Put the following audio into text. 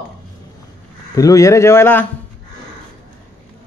पिल्लू, ये रे जेवायला.